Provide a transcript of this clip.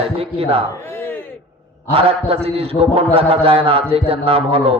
ঠিক কিনা? আর একটা জিনিস গোপন রাখা যায় না, যেটার নাম হলো।